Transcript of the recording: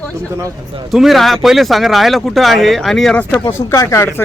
तुमचं नाव? तुम्ही पहिले सांगा, राहायला कुठं आहे आणि या रस्त्यापासून काय काय अडचण?